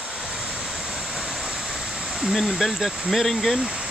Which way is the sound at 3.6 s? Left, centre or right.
Centre.